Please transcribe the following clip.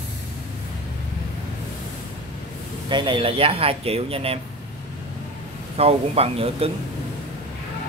Cây này là giá 2 triệu nha anh em. Khâu cũng bằng nhựa cứng.